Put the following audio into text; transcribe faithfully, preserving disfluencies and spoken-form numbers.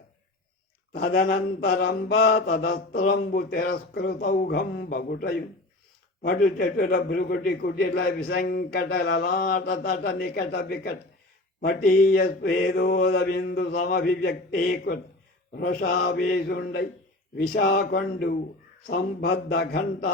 తదనంతరంబ తదస్త్రంబు తిరస్కృతౌఘం బగుటయు పటు చటుర భృకుటి కుటిల విసంకట లలాట తట నికట వికట పటీయ స్వేదోద బిందు సమభివ్యక్తీకృత రోషావేశుండై విశాఖండు సంబద్ధ ఘంట.